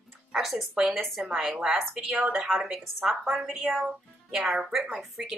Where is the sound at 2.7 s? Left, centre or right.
Centre.